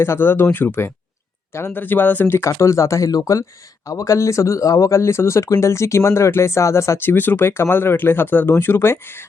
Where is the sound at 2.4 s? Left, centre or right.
Left.